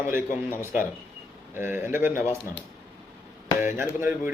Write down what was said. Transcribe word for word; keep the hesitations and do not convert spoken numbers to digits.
അലൈക്കും, നമസ്കാരം. ഏഹ് എന്റെ പേര് നവാസ് എന്നാണ്. ഏഹ് ഞാനിപ്പോൾ ഇങ്ങനെ ഒരു വീഡിയോ.